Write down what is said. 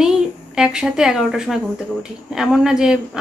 একসাথে 11টার সময় ঘুম থেকে উঠি, এমন না যে।